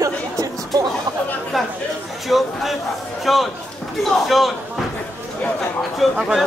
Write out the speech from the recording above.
Chop, George, George.